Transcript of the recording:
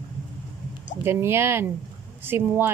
Ganyan. SIM 1.